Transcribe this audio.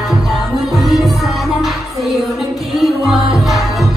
Muli na sana sa'yo nagtiwala.